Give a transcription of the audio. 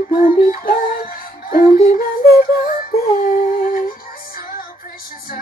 Bambi, Bambi, Bambi, Bambi.